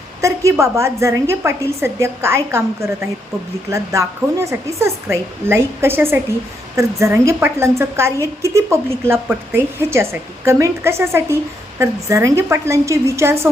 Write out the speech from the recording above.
तर की बाबा जरांगे पाटील सध्या काय काम करत आहेत पब्लिकला दाखवण्यासाठी सबस्क्राईब. लाईक कशासाठी? तर जरांगे पाटलांचं कार्य किती पब्लिकला पटतंय ह्याच्यासाठी. कमेंट कशासाठी? तर जरांगे पाटलांचे विचार.